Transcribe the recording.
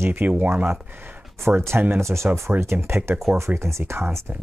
GPU warm up for 10 minutes or so before you can pick the core frequency constant.